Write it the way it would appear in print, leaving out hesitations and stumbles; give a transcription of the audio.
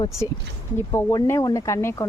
போச்சு. இப்போ ஒன்றே ஒன்று கண்ணே.